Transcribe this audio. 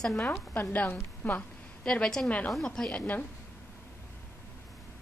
សិនមកបណ្ដឹងមក derivative ចេញប៉ុន្មានអូន 20x ហ្នឹង។